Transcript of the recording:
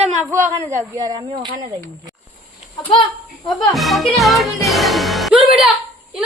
মাফু ওখানে যাবি আর আমি ওখানে যাই। আব্বা, আব্বা, পাখিরে আবার। দূর বেটা।